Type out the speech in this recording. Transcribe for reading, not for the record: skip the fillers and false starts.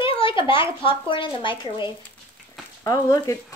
We have like a bag of popcorn in the microwave. Oh, look, it.